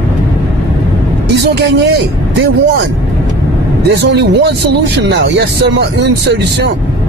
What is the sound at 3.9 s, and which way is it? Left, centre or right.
Speech, right.